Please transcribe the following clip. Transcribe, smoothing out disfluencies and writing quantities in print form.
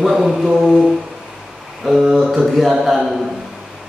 Untuk kegiatan.